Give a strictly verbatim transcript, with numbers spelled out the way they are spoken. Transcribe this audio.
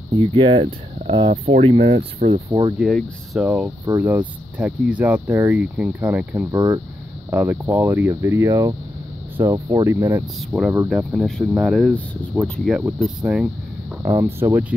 You get uh, forty minutes for the four gigs. So for those techies out there, you can kind of convert uh, the quality of video. So forty minutes, whatever definition that is, is what you get with this thing. Um, so what you